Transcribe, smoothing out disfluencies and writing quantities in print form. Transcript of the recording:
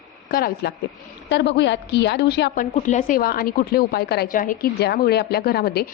करावीच लागते. तर बघूयात की या दिवशी आपण कुठल्या सेवा आणि कुठले उपाय करायचे आहे की ज्यामुळे आपल्या घरामध्ये.